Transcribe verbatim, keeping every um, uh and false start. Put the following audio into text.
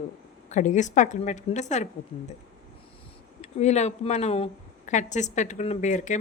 కడిగేసి పక్కన పెట్టుకుంటే సరిపోతుంది. ఈలోపు మనం కట్ చేసి పెట్టుకున్న బీరకాయ.